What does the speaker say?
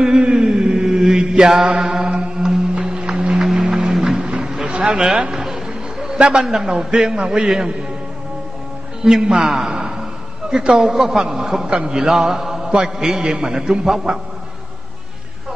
Chàm. Rồi sao nữa? Đá banh lần đầu tiên mà quý vị không? Nhưng mà cái câu có phần không cần gì lo, coi kỹ vậy mà nó trúng phóc không?